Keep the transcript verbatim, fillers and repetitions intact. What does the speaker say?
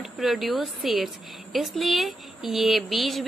Produce seeds, इसलिए ये बीज।